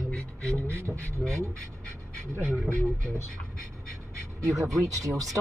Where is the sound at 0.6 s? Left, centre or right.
Right.